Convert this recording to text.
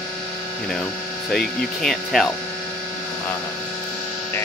You know, so you can't tell.